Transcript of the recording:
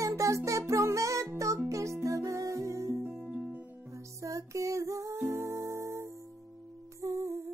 Te prometo que esta vez vas a quedarte.